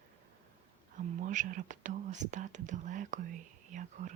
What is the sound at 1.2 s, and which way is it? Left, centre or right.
Speech, right.